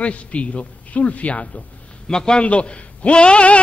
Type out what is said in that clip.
Respiro, sul fiato. Ma quando.